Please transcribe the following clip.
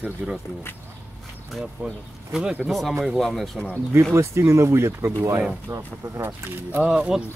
Дерет его. Я понял. Скажите, ну, Это самое главное, что надо. Дві пластини на виліт пробиває. Да, фотографии есть. А от.